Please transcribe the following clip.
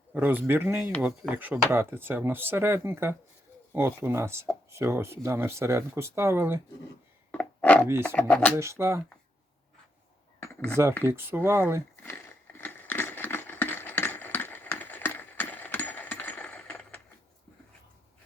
Розбірний, от якщо брати, це в нас всерединка. От у нас всього сюди ми всерединку ставили. Вісь у нас зайшла. Зафіксували.